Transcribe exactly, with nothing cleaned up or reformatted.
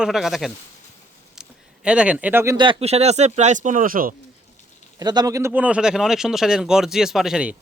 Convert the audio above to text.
টাকা। দেখেন, এই দেখেন, এটাও কিন্তু এক পিস শাড়ি আছে, প্রাইস পনেরোশো। এটার দামও কিন্তু পনেরোশো। দেখেন, অনেক সুন্দর শাড়ি, গর্জিয়াস পাটি শাড়ি।